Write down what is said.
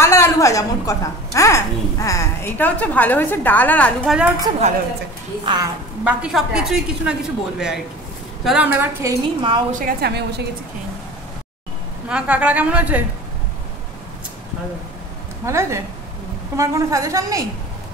ডাল আর আলু ভাজা মোট কথা। হ্যাঁ হ্যাঁ, এইটা হচ্ছে ভালো হয়েছে, ডাল আর আলু ভাজা হচ্ছে ভালো হয়েছে, আর বাকি সব কিছুই কিছু না কিছু বলবে আর কি। চলো আমরা এবার খেয়ে নিই, মা বসে গেছে, আমিও বসে গেছি, খেয়ে নিই। মা কাঁকড়া কেমন হয়েছে? ভালো। ভালো হয়েছে? তোমার কোনো সাজেশন নেই?